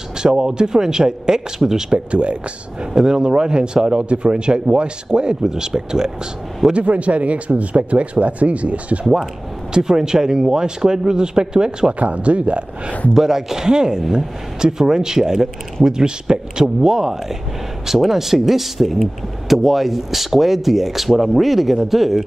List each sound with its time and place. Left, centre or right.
0.2 s speech: right
2.0 s speech: right
2.9 s speech: right
6.7 s speech: right
9.8 s speech: right
12.0 s speech: right
13.1 s speech: centre